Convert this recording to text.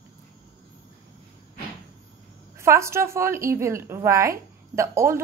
First of all, you will write the old